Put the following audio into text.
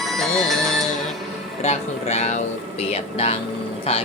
รักของเราเปรียบดังคา